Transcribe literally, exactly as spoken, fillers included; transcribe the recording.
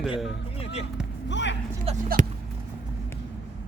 네. 종민이 뒤에. 찐다 찐다.